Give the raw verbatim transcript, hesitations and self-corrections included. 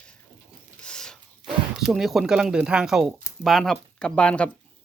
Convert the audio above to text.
ช่วงนี้คนกำลังเดินทางเข้าบ้านครับกลับบ้านครับ